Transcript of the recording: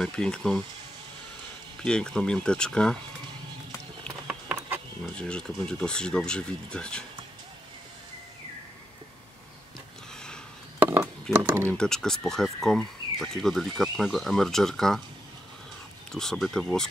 Piękną, piękną mięteczkę. Mam nadzieję, że to będzie dosyć dobrze widać. Piękną mięteczkę z pochewką, takiego delikatnego emergerka. Tu sobie te włoski.